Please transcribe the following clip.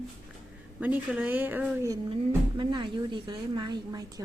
วันนี้ก็เลยเห็นมันน่าอยู่ดีก็เลยมาอีกใหม่เที่ยว